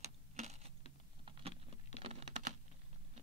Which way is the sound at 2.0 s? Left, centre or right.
Right.